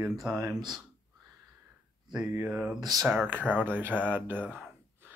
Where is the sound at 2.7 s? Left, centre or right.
Right.